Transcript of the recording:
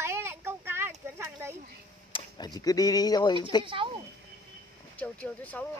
Ấy lại câu cá chuyển sang đấy. À, chỉ cứ đi đi thôi, thích. Chiều chiều thứ sáu.